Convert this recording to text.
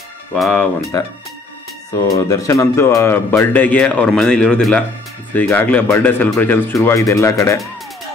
Wow ಅಂತ. So Darshan ಅಂತೂ ಬರ್ಡೇಗೆ ಅವ್ರ ಮನೇಲಿ ಇರೋದಿಲ್ಲ. ಸೊ ಈಗಾಗಲೇ ಬರ್ಡೇ ಸೆಲೆಬ್ರೇಷನ್ಸ್ ಶುರುವಾಗಿದೆ ಎಲ್ಲ ಕಡೆ.